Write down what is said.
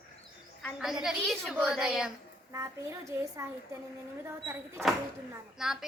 అందరికీ శుభోదయం. నా పేరు జయ సాహిత్య. నేను 8వ తరగతి చదువుతున్నాను. నా.